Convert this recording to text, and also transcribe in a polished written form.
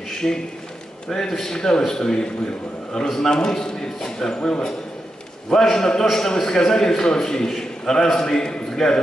Вещей. Это всегда в истории было. Разномыслие всегда было. Важно то, что вы сказали, Ярослав Алексеевич, разные взгляды.